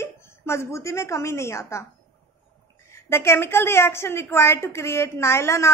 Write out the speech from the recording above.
मजबूती में कमी नहीं आता। The chemical reaction required to create nylon.